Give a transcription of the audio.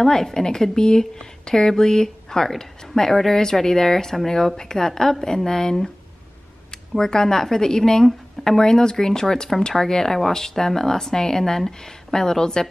Life, and it could be terribly hard. My order is ready there, so I'm gonna go pick that up and then work on that for the evening. I'm wearing those green shorts from Target. I washed them last night, and then my little zip